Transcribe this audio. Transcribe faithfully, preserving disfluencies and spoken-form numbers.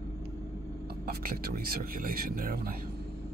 I've clicked the recirculation there, haven't I?